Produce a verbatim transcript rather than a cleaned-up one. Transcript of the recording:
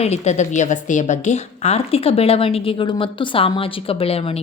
ಆಡಳಿತದ ವ್ಯವಸ್ಥೆಯ ಬಗ್ಗೆ, ಆರ್ಥಿಕ ಬೆಳವಣಿಗೆಗಳು ಮತ್ತು ಸಾಮಾಜಿಕ ಬೆಳವಣಿಗೆ.